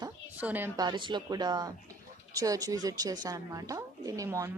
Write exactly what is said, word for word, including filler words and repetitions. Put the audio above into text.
So నేను ప్యారిస్లో కూడా church visit చేశాను అనమాట. దీన్ని మాన్.